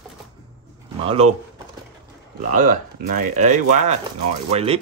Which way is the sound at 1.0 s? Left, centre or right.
Centre.